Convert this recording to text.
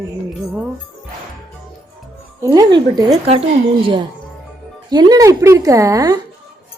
ஐயோ, என்ன வில்பட்டு காட்டுங்க மூஞ்ச. என்னடா இப்படி இருக்க?